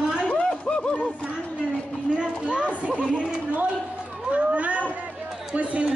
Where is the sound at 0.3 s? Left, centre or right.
Left.